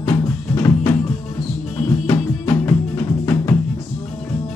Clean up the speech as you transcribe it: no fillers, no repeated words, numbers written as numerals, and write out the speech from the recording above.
(no speech)